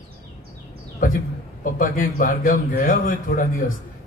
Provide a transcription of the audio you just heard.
પછી પપ્પા ક્યાંક બહારગામ ગયા હોય થોડા દિવસ.